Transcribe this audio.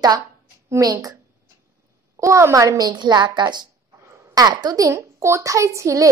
মেঘ। ও আমার মেঘলা আকাশ, এতদিন কোথায় ছিলে?